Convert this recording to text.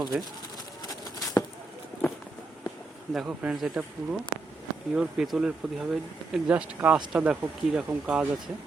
হবে। দেখো ফ্রেন্ডস, এটা পুরো পিওর পেতলের প্রতি হবে। জাস্ট কাজটা দেখো কী রকম কাজ আছে।